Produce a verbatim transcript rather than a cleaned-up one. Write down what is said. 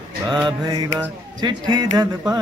वाह भाई वाह चिट्ठी धन।